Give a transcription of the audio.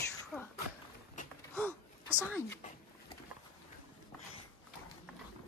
Truck. A sign.